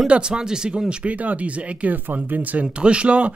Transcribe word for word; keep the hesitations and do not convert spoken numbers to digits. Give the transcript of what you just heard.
hundertzwanzig Sekunden später diese Ecke von Vincent Trüschler.